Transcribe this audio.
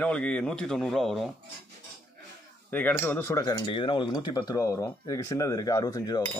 உங்களுக்கு 190 ரூபா வரும். இதுக்கு அடுத்து வந்து சூடக்கரண்டி. இதுனா உங்களுக்கு 110 ரூபா வரும். இதுக்கு சின்னது இருக்குது, 65 ரூபா வரும்.